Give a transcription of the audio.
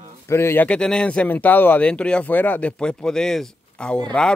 Pero ya que tenés encementado adentro y afuera, después podés ahorrar.